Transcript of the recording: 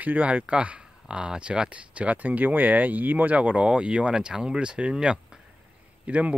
필요할까? 저 같은 경우에 이모작으로 이용하는 작물 설명 이런.